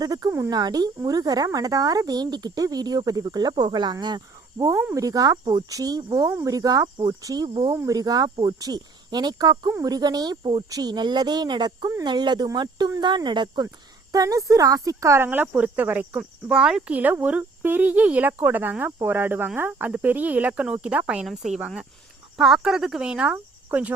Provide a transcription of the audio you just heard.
அதுக்கு முன்னாடி முருகரை மனதார வேண்டிக்கிட்டு வீடியோ பதிவுக்குள்ள போகலாங்க. ஓம் முருகா போற்றி, ஓம் முருகா போற்றி, ஓம் முருகா போற்றி. என்னை காக்கும் முருகனே போற்றி. நல்லதே நடக்கும், நல்லது மட்டும்தான் நடக்கும். தனுசு ராசிக்காரங்களை பொறுத்த வரைக்கும் வாழ்க்கையில ஒரு பெரிய இலக்கோட தாங்க போராடுவாங்க. அந்த பெரிய இலக்கை நோக்கி தான் பயணம் செய்வாங்க. பார்க்கறதுக்கு வேணா கொஞ்சம்.